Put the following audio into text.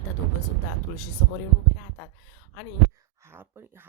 आता दोघंसुद्धा तुळशीसमोर येऊन उभे राहतात आणि हा पण.